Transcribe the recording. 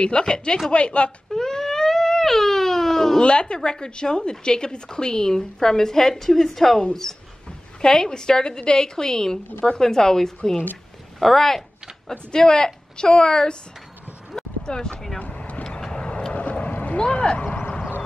Look at Jacob, wait, look. Let the record show that Jacob is clean from his head to his toes. Okay, we started the day clean. Brooklyn's always clean. All right, let's do it. Chores. Chino. Look.